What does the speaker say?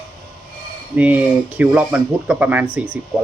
นี่คิวรอบวันพุธก็ประมาณ 40 กว่า